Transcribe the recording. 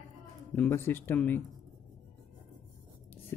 Number system में।